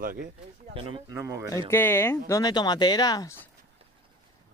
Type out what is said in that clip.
De aquí, que no hemos venido. ¿El qué? ¿Dónde tomateras?